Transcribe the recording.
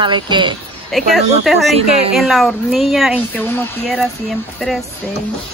Sabe que es que ustedes saben que en la hornilla en que uno quiera siempre se...